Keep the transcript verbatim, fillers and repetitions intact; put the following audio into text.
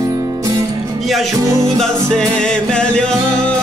Me ajuda a ser melhor.